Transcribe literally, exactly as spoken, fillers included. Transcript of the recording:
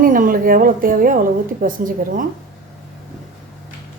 நம்மளுக்கு எவ்வளோ தேவையோ அவ்வளோ ஊற்றி பிசைஞ்சிக்கிடுவோம்.